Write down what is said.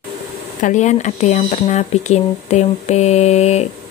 Kalian ada yang pernah bikin tempe?